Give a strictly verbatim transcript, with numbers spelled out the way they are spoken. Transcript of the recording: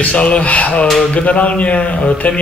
Ale generalnie te